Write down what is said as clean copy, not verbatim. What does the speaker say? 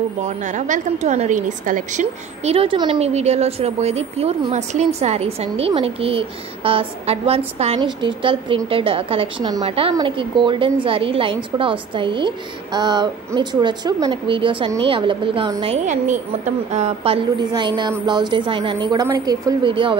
బాగున్నారా? Welcome to Anurini's collection. ఈరోజు మనం ఈ వీడియోలో చూడబోయేది ప్యూర్ మస్లిన్ శారీస్ అండి. మనకి advance Spanish digital printed collection అనమాట. మనకి గోల్డెన్ జరీ లైన్స్ కూడా వస్తాయి. మీరు చూడొచ్చు, మనకి వీడియోస్ అన్నీ అవైలబుల్గా ఉన్నాయి. అన్నీ మొత్తం పళ్ళు design, blouse design అన్నీ కూడా మనకి ఫుల్ వీడియో.